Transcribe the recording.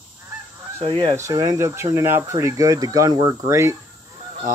So yeah, so it ended up turning out pretty good. The gun worked great.